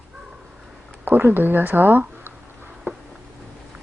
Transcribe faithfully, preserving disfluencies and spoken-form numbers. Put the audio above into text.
코를 늘려서.